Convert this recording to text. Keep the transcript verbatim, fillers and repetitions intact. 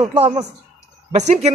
وطلعوا مصر. بس يمكن.